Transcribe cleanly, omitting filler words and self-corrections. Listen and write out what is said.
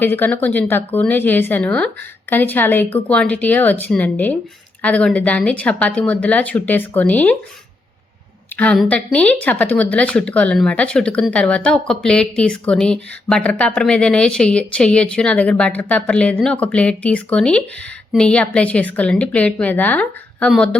KG కన్నా కొంచెం తక్కువనే చేశాను, కానీ చాలా ఎక్కువ క్వాంటిటీయే వచ్చిందండి. అదిగోండి, దాన్ని చపాతీ ముద్దలా చుట్టేసుకొని అంతటిని చపాతీ ముద్దలా చుట్టుకోవాలన్నమాట. చుట్టుకున్న తర్వాత ఒక ప్లేట్ తీసుకొని బటర్ పేపర్ మీదనే చెయ్యొచ్చు. నా దగ్గర బటర్ పేపర్ లేదని ఒక ప్లేట్ తీసుకొని నెయ్యి అప్లై చేసుకోవాలండి ప్లేట్ మీద. ఆ ముద్ద.